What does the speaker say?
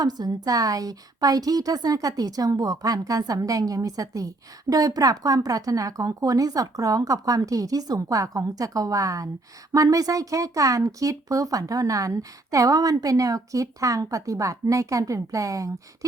ความสนใจไปที่ทัศนคติเชิงบวกผ่านการสำแดงอย่างมีสติ โดยปรับความปรารถนาของคุณให้สอดคล้องกับความถี่ที่สูงกว่าของจักรวาล มันไม่ใช่แค่การคิดเพ้อฝันเท่านั้น แต่ว่ามันเป็นแนวคิดทางปฏิบัติในการเปลี่ยนแปลงที่